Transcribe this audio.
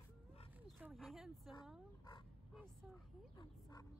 You're so handsome. You're so handsome.